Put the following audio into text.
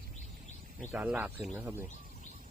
ในการลากขึ้นนะครับนี่